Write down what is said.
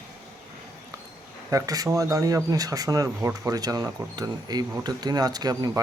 একটা সময় দাঁড়িয়ে আপনি শাসনের ভোট পরিচালনা করতেন। এই ভোটের দিনে আজকে আপনি।